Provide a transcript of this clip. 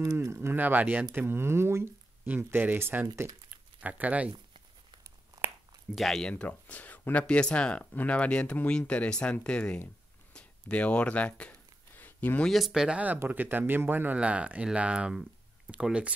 Una variante muy interesante. Ah, caray. Ya, ya entró. Una pieza, una variante muy interesante de Hordak. Y muy esperada porque también, bueno, en la colección.